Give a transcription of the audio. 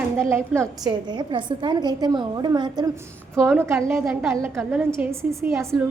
అందరి లైఫ్లో వచ్చేదే. ప్రస్తుతానికైతే మా వాడు మాత్రం ఫోను కల్లేదంటే అల్ల కల్లోలం చేసేసి అసలు.